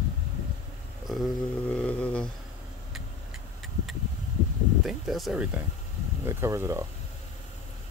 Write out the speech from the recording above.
I think that's everything. That covers it all.